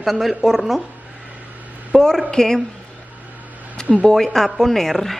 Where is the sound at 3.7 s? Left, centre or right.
Left.